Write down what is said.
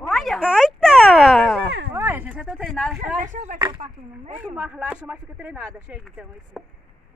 Olha! Eita! Olha, gente, já tô treinada. Deixa eu ver que eu parto no meio. Quanto mais laxa, mais fica treinada. Chega então, esse.